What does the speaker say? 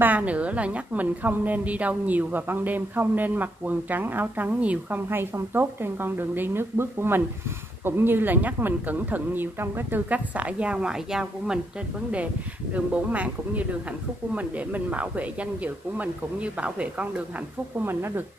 Ba nữa là nhắc mình không nên đi đâu nhiều vào ban đêm, không nên mặc quần trắng áo trắng nhiều, không hay không tốt trên con đường đi nước bước của mình. Cũng như là nhắc mình cẩn thận nhiều trong cái tư cách xã giao ngoại giao của mình trên vấn đề đường bổn mạng cũng như đường hạnh phúc của mình, để mình bảo vệ danh dự của mình cũng như bảo vệ con đường hạnh phúc của mình nó được.